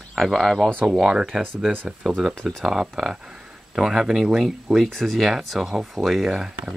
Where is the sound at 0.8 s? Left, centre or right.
Centre.